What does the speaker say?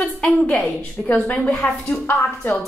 Engage, because when we have to act all